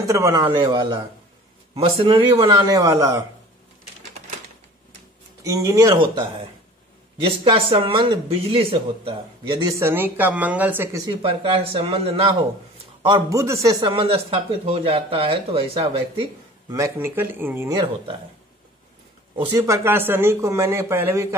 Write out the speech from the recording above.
यंत्र बनाने वाला, मशीनरी बनाने वाला इंजीनियर होता है, जिसका संबंध बिजली से होता है। यदि शनि का मंगल से किसी प्रकार से संबंध ना हो और बुध से संबंध स्थापित हो जाता है तो ऐसा व्यक्ति मैकेनिकल इंजीनियर होता है। उसी प्रकार शनि को मैंने पहले भी कहा।